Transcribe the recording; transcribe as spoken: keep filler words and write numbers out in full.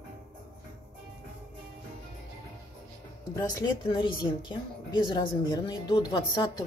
Браслеты на резинке, безразмерные, до двадцатого.